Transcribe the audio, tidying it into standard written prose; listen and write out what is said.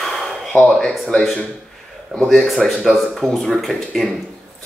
Hard exhalation. And what the exhalation does is it pulls the ribcage in.